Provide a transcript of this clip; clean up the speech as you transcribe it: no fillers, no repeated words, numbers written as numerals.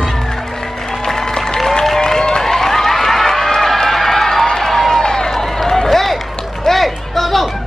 Hei, tunggu.